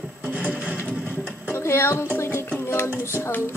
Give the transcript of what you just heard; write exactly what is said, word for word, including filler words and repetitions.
Okay, I don't think I can get on this house.